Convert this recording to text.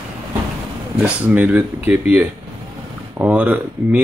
This is made with KPA. और